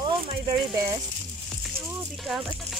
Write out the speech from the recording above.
All my very best to become a